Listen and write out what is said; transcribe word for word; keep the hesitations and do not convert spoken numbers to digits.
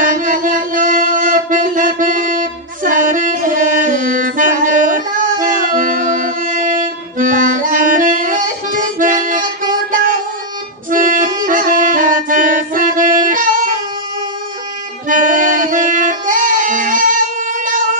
సకల లోకులకు సర్వేశ్వరుడౌ పరమేష్టి జనకుడౌ శ్రీలక్ష్మి సఖుడౌ దేవదేవుడౌ.